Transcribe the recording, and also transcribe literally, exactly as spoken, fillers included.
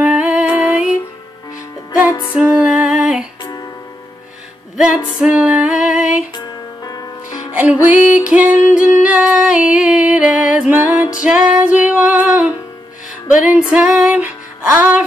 Right, but that's a lie. That's a lie. And we can deny it as much as we want, but in time our